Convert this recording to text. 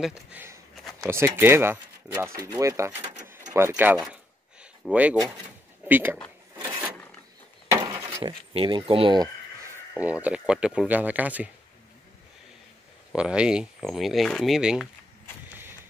Entonces queda la silueta marcada. Luego pican. Miren como 3/4 pulgadas casi. Por ahí, o miden.